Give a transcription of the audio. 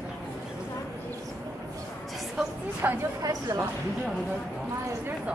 这从机场就开始了。从机场就开始了。妈，有地儿走。